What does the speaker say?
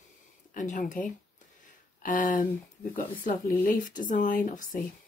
and chunky. We've got this lovely leaf design, obviously.